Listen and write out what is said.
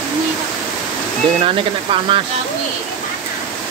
Dengenane kena panas.